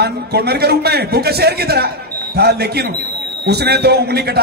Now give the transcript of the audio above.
Corner के रूप में भूखे शेर की तरह था, लेकिन उसने तो उंगली कटा।